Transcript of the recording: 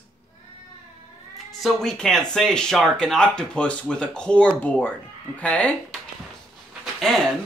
So we can't say shark and octopus with a core board, okay? And